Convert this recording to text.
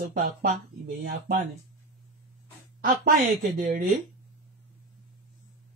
Sọ pé apá ibẹ̀ yẹn, apá ni apá yẹn kẹ̀dẹ̀ rèé.